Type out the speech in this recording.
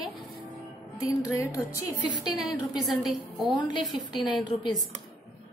దీని రేట్ వచ్చి 59 రూపీస్ అండి, ఓన్లీ 59 రూపీస్.